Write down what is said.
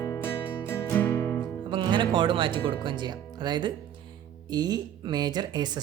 അപ്പം ഇങ്ങനെ കോഡ് മാറ്റി കൊടുക്കുകയും ചെയ്യാം. അതായത് E major A.